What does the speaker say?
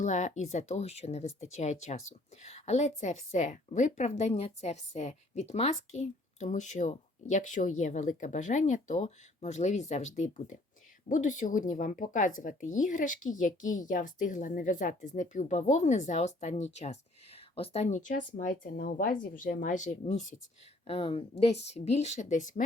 Із-за того, що не вистачає часу. Але це все виправдання, це все відмазки, тому що якщо є велике бажання, то можливість завжди буде. Буду сьогодні вам показувати іграшки, які я встигла нав'язати з напівбавовни за останній час. Останній час мається на увазі вже майже місяць. Десь більше, десь менше.